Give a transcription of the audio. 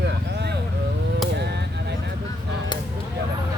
เออ อะไรนะ